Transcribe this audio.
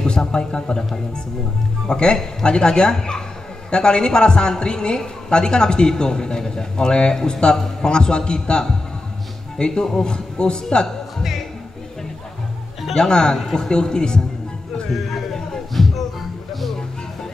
Kusampaikan pada kalian semua. Oke, lanjut aja. Dan kali ini para santri ini tadi kan habis dihitung ceritanya guys ya, oleh ustadz pengasuhan kita, yaitu Ustadz. Jangan ukti-ukti di sana.